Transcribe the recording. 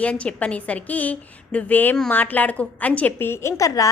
అని చెప్పనేసరికి నువ్వేం మాట్లాడకు అని చెప్పి ఇంకా.